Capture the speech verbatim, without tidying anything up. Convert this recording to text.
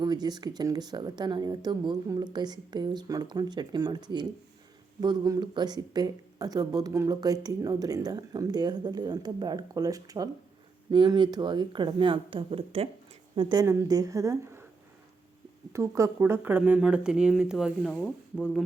ವಿಜೀಸ್ ಕಿಚನ್ಗೆ ಸ್ವಾಗತ. ನಾನಿವತ್ತು ಬೂದುಗುಂಬಳಕಾಯಿ ಸಿಪ್ಪೆ ಯೂಸ್ ಮಾಡ್ಕೊಂಡು ಚಟ್ನಿ ಮಾಡ್ತಿದ್ದೀನಿ. ಬೂದುಗುಂಬಳಕಾಯಿ ಸಿಪ್ಪೆ ಅಥವಾ ಬೂದುಗುಂಬಳಕಾಯಿ ತಿನ್ನೋದ್ರಿಂದ ನಮ್ಮ ದೇಹದಲ್ಲಿರುವಂಥ ಬ್ಯಾಡ್ ಕೊಲೆಸ್ಟ್ರಾಲ್ ನಿಯಮಿತವಾಗಿ ಕಡಿಮೆ ಆಗ್ತಾ ಬರುತ್ತೆ. ಮತ್ತು ನಮ್ಮ ದೇಹದ ತೂಕ ಕೂಡ ಕಡಿಮೆ ಮಾಡುತ್ತೆ. ನಿಯಮಿತವಾಗಿ ನಾವು ಬೂದುಗುಂಬ.